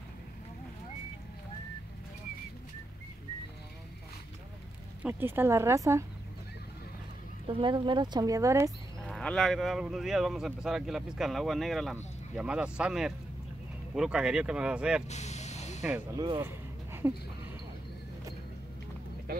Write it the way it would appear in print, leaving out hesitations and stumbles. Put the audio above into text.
Aquí está la raza. Los meros, meros chambeadores. Hola, ¿qué tal? Buenos días. Vamos a empezar aquí la pizca en la uva negra, la llamada Summer. Puro cajerío que vamos a hacer. Saludos.